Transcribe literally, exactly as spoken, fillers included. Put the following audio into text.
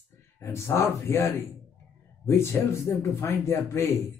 and sharp hearing, which helps them to find their prey.